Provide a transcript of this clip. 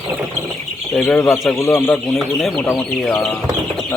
তো এইভাবে বাচ্চাগুলো আমরা গুনে গুনে মোটামুটি।